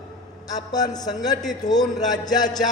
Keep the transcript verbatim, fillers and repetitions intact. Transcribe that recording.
आपण संघटित होऊन राज्याच्या.